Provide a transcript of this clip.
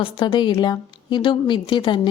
സ്വസ്ഥതയില്ല. ഇതും മിഥ്യ തന്നെ.